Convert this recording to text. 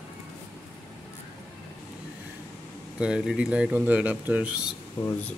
The LED light on the adapters was